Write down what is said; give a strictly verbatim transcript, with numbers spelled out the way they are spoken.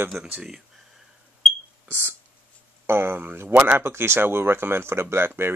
Give them to you. Um, one application I will recommend for the BlackBerry.